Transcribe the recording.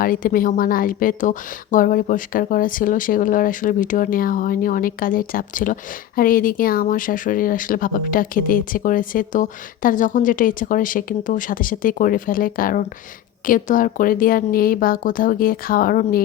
বাড়িতে মেহমান আসবে, তো ঘরবাড়ি পরিষ্কার করা ছিল, সেগুলো আর আসলে ভিডিও নেওয়া হয়নি, অনেক কাজের চাপ ছিল। আর এদিকে আমার শাশুড়ির আসলে ভাপা পিঠা খেতে ইচ্ছে করেছে, তো তার যখন যেটা ইচ্ছে করে সে কিন্তু সাথে সাথেই করে ফেলে, কারণ কেউ তো আর করে দেওয়ার নেই বা কোথাও গিয়ে খাওয়ারও নেই।